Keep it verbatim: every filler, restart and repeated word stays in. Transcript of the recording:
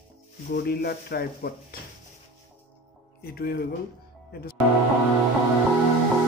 Gorilla tripod এইটোৱে হৈ গ'ল এইটো।